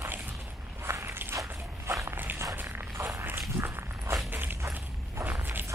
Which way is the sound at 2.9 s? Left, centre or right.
Right.